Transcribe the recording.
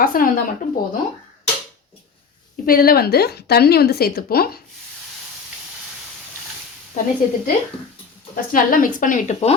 வாசனை வந்தால் மட்டும் போதும். இப்போ இதில் வந்து தண்ணி வந்து சேர்த்துப்போம். தண்ணி சேர்த்துட்டு ஃபஸ்ட்டு நல்லா மிக்ஸ் பண்ணி விட்டுப்போம்.